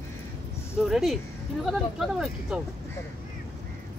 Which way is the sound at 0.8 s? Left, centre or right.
Centre.